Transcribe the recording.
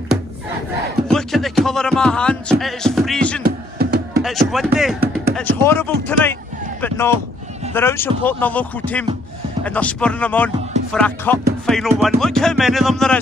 Look at the colour of my hands, it is freezing. It's windy, it's horrible tonight, but no, they're out supporting the local team and they're spurring them on for a cup final win. Look how many of them there is.